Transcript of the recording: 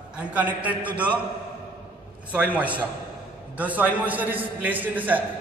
And connected to the soil moisture. The soil moisture is placed in the